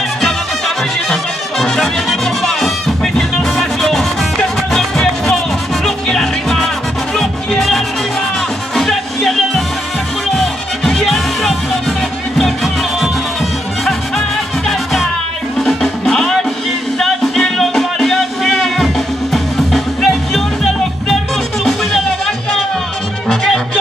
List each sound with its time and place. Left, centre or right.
0.2 s music: centre
14.7 s music: centre